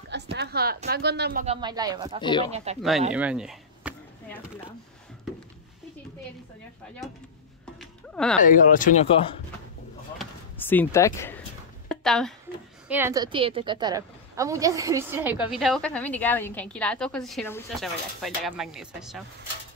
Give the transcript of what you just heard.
Aztán, ha meggondolom magam, majd lejövök, akkor Jó, menjetek mennyi, mennyi. Nélkülem. Kicsit tériszonyos vagyok. Elég alacsonyak a szintek. Jöttem. Innentől tiétek a terep. Amúgy ezért is csináljuk a videókat, mert mindig elmegyünk ilyen kilátókhoz, és én amúgy sosem megyek, hogy legalább megnézhessem.